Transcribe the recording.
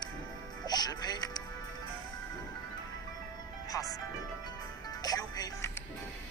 10胚，pass，Q 胚。